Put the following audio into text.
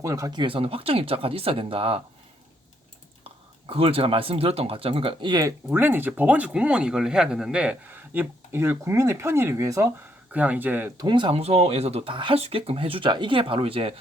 갖기 위해서는 확정일자까지 있어야 된다. 그걸 제가 말씀드렸던 것 같죠. 그러니까 이게 원래는 이제 법원직 공무원이 이걸 해야 되는데 이게 국민의 편의를 위해서 그냥 이제 동사무소에서도 다 할 수 있게끔 해주자. 이게 바로 이제